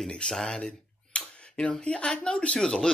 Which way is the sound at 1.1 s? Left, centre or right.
Left.